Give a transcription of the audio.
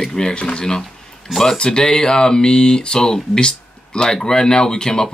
Reactions, you know. But today, so this, like right now, we came up.